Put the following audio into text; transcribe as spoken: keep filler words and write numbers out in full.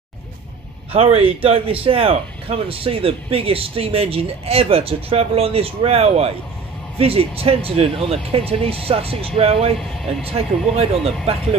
Hurry, don't miss out. Come and see the biggest steam engine ever to travel on this railway. Visit Tenterden on the Kent and East Sussex Railway and take a ride on the Battle of